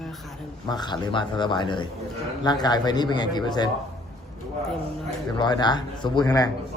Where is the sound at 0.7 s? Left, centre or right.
Centre.